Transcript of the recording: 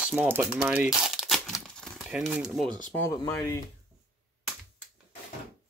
Small but mighty. Pen, what was it? Small but mighty.